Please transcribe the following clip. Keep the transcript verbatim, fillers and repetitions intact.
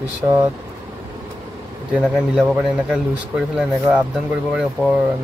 পিছত এইটো এনেকৈ মিলাব পাৰি, এনেকৈ লুজ কৰি পেলাই এনেকৈ আপ ডাউন কৰিব পাৰি ওপৰ।